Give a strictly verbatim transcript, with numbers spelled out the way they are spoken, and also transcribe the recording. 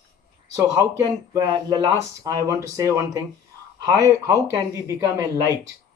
So how can, uh, the last I want to say one thing, how, how can we become a light?